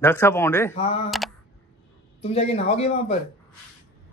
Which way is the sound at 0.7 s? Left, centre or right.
Centre.